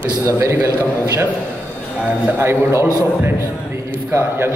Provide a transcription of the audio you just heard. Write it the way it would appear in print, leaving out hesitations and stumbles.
This is a very welcome move, Chef. And I would also pledge the IFCA Young